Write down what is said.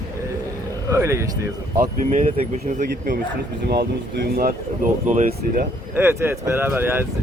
Öyle geçti yazın. At binmeye de tek başınıza gitmiyormuşsunuz. Bizim aldığımız duyumlar dolayısıyla. Evet, beraber yani.